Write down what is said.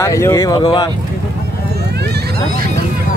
Nggih, monggo, Bang.